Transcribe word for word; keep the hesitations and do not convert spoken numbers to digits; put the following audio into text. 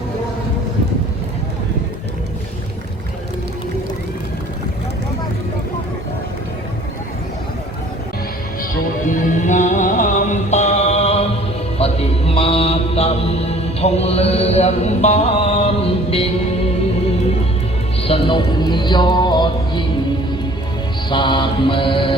สุดงามตา ปฏิมากรรมทองเหลืองบ้านดิน สนุกยอดยิ่ง สากเม